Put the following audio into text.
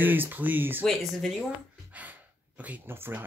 Please, please. Wait, is the video on? Okay, no, for real.